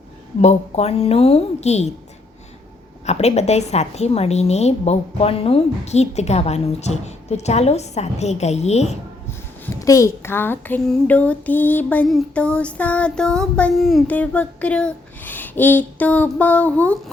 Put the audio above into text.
બહુકોણનું ગીત. આપણે બધાએ સાથે મળીને બહુકોણનું ગીત ગાવાનું છે, તો ચાલો સાથે ગાઈએ. રેખાખંડોથી બનતો સાદો બંધ વક્ર, એ તો બહુ.